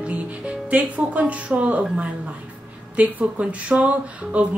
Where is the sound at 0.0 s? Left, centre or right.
Centre.